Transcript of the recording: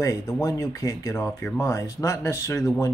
The one you can't get off your mind. It's not necessarily the one